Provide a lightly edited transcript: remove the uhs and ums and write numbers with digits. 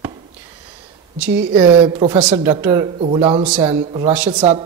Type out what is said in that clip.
जी, professor doctor Ghulam Hussain Rashid साहब।